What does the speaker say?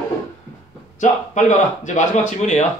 자, 빨리 봐라. 이제 마지막 지문이에요.